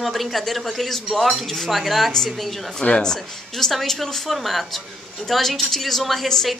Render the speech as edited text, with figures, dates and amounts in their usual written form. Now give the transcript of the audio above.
Uma brincadeira com aqueles blocos de foie gras que se vende na França, justamente pelo formato. Então a gente utilizou uma receita.